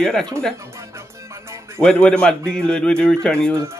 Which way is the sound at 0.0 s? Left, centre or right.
Centre.